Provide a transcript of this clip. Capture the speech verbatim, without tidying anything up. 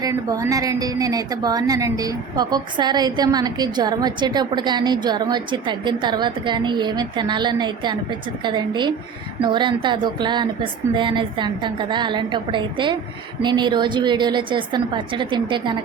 రండి, బాగున్నారండి? నేనైతే బాగున్నానండి. ఒక్కొక్కసారి అయితే మనకి జ్వరం వచ్చేటప్పుడు కానీ, జ్వరం వచ్చి తగ్గిన తర్వాత కానీ ఏమీ తినాలని అయితే అనిపించదు కదండి. నోరంతా అదొకలా అనిపిస్తుంది అనేది అంటాం కదా. అలాంటప్పుడు అయితే నేను ఈరోజు వీడియోలో చేస్తున్న పచ్చడి తింటే కనుక.